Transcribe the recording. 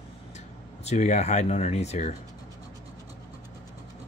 Let's see what we got hiding underneath here.